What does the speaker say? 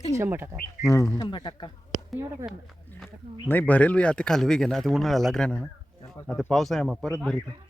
100%. 100% एवढं भरलं. नाही भरेल बी, आता खालवी घे ना, आता उन्हाळा लाग ना, आता पावसाळ्या मग परत भरीत.